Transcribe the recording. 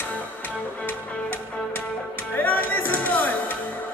Eğer Nisenboim.